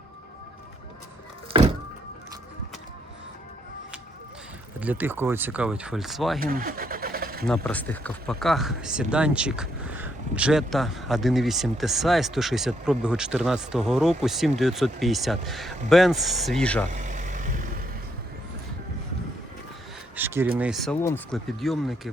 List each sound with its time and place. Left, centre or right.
4.8 s speech: centre
6.4 s vehicle: right
7.4 s speech: centre
16.9 s vehicle: centre
20.1 s speech: centre